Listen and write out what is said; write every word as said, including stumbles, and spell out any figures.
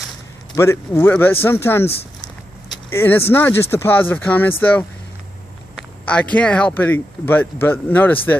But it, but sometimes, and it's not just the positive comments though. I can't help it, but, but notice that.